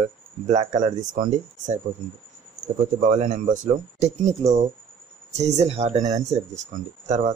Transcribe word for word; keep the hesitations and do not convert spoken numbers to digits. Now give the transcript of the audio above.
Black colour తీసుకోండి, సరిపోతుంది. లేకపోతే బవల్ అండ్ ఎంబోస్లో టెక్నిక్లో చైజల్ హార్డ్ అనే దాన్ని సెలెక్ట్ చేసుకోండి. తర్వాత.